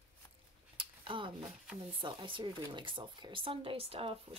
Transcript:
And then so I started doing like self-care Sunday stuff, which